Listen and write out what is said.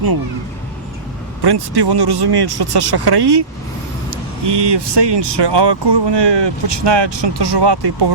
Ну, в принципі, вони розуміють, що це шахраї і все інше. Але коли вони починають шантажувати і погрожувати,